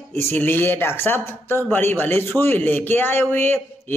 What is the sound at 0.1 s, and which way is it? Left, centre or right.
A man's voice, left.